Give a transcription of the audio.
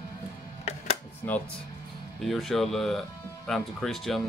It's not the usual anti-Christian.